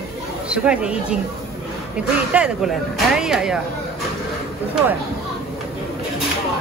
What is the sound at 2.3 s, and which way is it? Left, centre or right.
Speech, centre.